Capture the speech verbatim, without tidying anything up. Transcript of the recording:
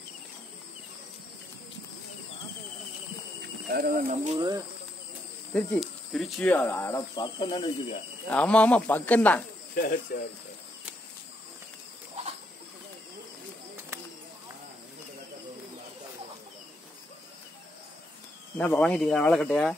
வேற என்ன நம்ம ஊரு? திருச்சி. திருச்சி. அட பக்கம் தானே வச்சுக்க. ஆமா ஆமா, பக்கம்தான். சரி சரி சரி. என்னப்பா வாங்கிட்டீங்களா வாழைக்கட்டையா?